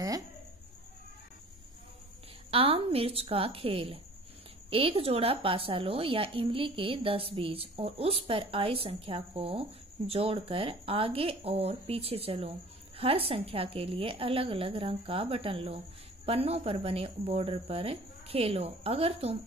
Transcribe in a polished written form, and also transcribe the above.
आम मिर्च का खेल। एक जोड़ा पासा लो या इमली के 10 बीज और उस पर आई संख्या को जोड़कर आगे और पीछे चलो। हर संख्या के लिए अलग अलग रंग का बटन लो। पन्नों पर बने बॉर्डर पर खेलो। अगर तुम